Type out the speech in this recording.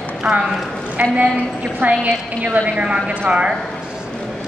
And then you're playing it in your living room on guitar.